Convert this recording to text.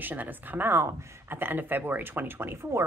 That has come out at the end of February 2024.